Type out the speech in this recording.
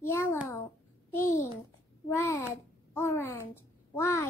Yellow, pink, red, orange, white.